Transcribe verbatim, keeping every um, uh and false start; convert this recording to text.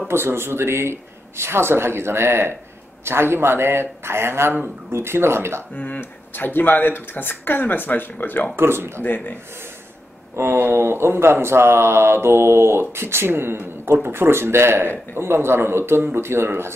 골프 선수들이 샷을 하기 전에 자기만의 다양한 루틴을 합니다. 음, 자기만의 독특한 습관을 말씀하시는 거죠? 그렇습니다. 네네. 어, 엄 강사도 티칭 골프 프로신데 네네. 엄 강사는 어떤 루틴을 하세요?